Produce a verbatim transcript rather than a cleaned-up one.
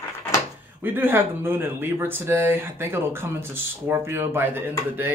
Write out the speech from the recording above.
We do have the moon in Libra today. I think it'll come into Scorpio by the end of the day.